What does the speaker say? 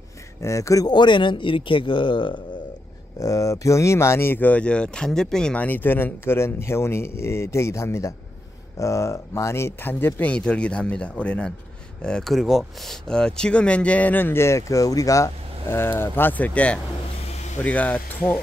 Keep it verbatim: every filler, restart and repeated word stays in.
에, 그리고 올해는 이렇게 그 어, 병이 많이 그 저 탄저병이 많이 드는 그런 해운이 되기도 합니다. 어, 많이 탄저병이 들기도 합니다, 올해는. 에, 그리고 어, 지금 현재는 이제 그 우리가 어, 봤을 때 우리가 토.